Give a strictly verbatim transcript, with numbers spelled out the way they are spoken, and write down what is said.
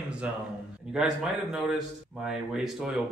Zone. And you guys might have noticed my waste oil.